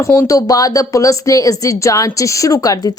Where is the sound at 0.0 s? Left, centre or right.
Left.